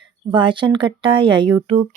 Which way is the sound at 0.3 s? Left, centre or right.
Centre.